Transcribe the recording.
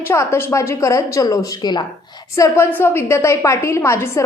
आतषबाजी करत जल्लोष केला. सरपंच विद्याताई पाटील, माजी.